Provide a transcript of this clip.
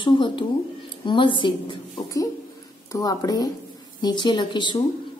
શું હતું? મસ્જિદ. ઓકે, તો આપણે નીચે લખીશું.